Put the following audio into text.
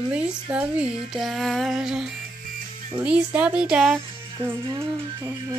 Feliz Navidad. Feliz Navidad.